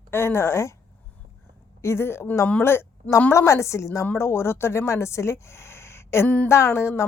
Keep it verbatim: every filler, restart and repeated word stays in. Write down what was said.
എന്നാ ഏ ഇത് നമ്മൾ നമ്മളെ മനസ്സിൽ, നമ്മുടെ ഓരോരുത്തരുടെയും മനസ്സിൽ എന്താണ്.